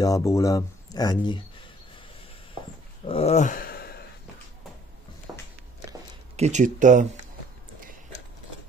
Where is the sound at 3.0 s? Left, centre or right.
Left.